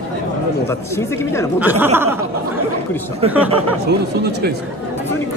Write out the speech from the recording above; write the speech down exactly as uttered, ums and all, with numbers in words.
もうだって親戚みたいなもんじゃない。びっくりした。そそんな近いんですか？普通に。